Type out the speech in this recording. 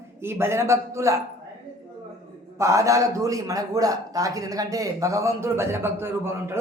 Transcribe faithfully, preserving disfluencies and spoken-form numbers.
ఈ భజన భక్తుల పాదాల ధూళి మనకు కూడా తాకింది. ఎందుకంటే భగవంతుడు భజన భక్తుల రూపంలో ఉంటాడు.